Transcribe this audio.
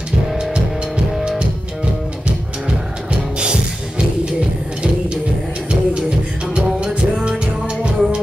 Hey yeah, hey yeah, hey yeah. I'm gonna turn your world.